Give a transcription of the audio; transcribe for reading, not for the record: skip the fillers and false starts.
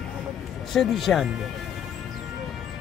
16 anni.